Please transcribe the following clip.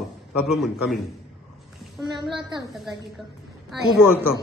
La plămâni, ca mine. Mi-am luat altă gagică. Aia. Cum alta?